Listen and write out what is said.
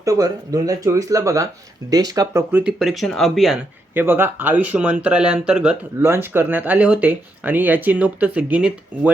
October 2024ला बघा देश का प्रकृती परीक्षण अभियान हे बघा आयुष मंत्रालयांतर्गत लॉन्च करण्यात आले होते आणि याची नुकतंच गिनीज.